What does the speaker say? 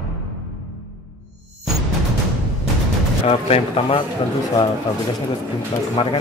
Pertanyaan pertama tentu soal Fabregas kemarin kan.